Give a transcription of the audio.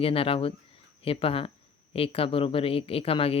घेणार आहोत. हे पहा, एकाबरोबर एक, एकामागे.